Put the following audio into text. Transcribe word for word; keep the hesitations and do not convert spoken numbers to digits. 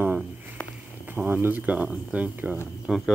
The pond is gone, thank God. Don't go.